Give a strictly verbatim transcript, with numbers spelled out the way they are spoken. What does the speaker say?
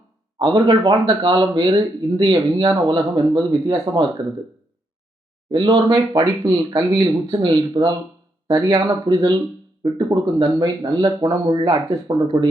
அவர்கள் வாழ்ந்த காலம் வேறு, இன்றைய விஞ்ஞான உலகம் என்பது வித்தியாசமாக இருக்கிறது. எல்லோருமே படிப்பில் கல்வியில் உச்ச நிலையில் இருப்பதால் சரியான புரிதல், விட்டு கொடுக்கும் தன்மை, நல்ல குணமுள்ள அட்ஜஸ்ட் பண்ணக்கூடிய.